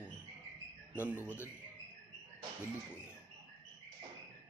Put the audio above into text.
నన్ను వదిలి వెళ్ళిపోయావు.